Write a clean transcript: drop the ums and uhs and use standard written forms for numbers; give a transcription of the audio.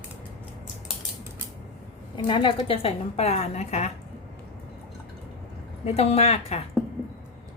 จากนั้นเราก็จะใส่น้ำปลานะคะ ไม่ต้องมากค่ะ